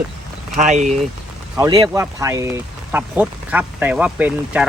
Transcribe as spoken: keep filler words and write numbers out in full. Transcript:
ไผ่ เขาเรียกว่าไผ่ตะพดครับ แต่ว่าเป็นจ